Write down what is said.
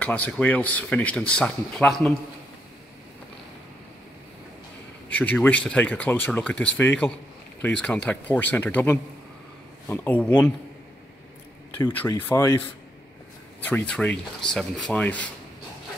Classic wheels finished in satin platinum. Should you wish to take a closer look at this vehicle, please contact Porsche Centre Dublin on 01 235 3375.